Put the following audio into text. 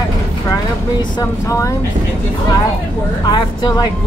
In front of me sometimes. I have to like.